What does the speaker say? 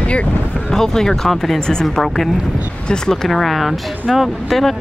Hopefully her confidence isn't broken. Just looking around. No, they look